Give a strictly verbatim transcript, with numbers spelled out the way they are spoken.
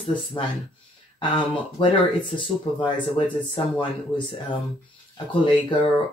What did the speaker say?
This man, um, whether it's a supervisor, whether it's someone who's um, a colleague.